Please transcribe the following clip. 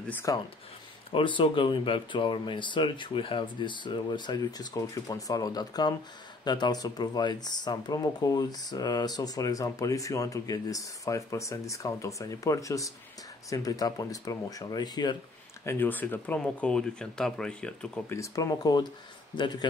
Discount. Also, going back to our main search, we have this website which is called couponfollow.com that also provides some promo codes. So for example, if you want to get this 5% discount of any purchase, simply tap on this promotion right here and you'll see the promo code. You can tap right here to copy this promo code that you can